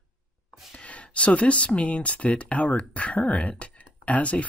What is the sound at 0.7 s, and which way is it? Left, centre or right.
Speech, left.